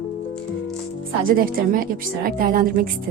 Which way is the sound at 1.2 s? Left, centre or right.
Right.